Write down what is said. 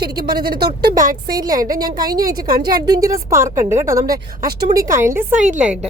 ശരിക്കും പറഞ്ഞാൽ ഇതിന് തൊട്ട് ബാക്ക് സൈഡിലായിട്ട് ഞാൻ കഴിഞ്ഞ ആഴ്ച കാണിച്ച അഡ്വഞ്ചറസ് പാർക്ക് ഉണ്ട് കേട്ടോ, നമ്മുടെ അഷ്ടമുടി കായലിന്റെ സൈഡിലായിട്ട്.